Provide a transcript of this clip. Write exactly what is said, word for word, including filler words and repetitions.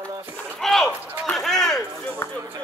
Oh! Good hands!